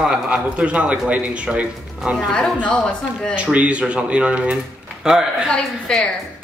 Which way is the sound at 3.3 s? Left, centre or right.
Centre.